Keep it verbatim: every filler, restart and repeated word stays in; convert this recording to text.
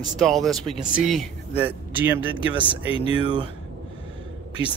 Install this. We can see that G M did give us a new piece.